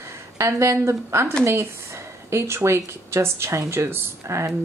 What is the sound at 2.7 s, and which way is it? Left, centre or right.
Speech, right.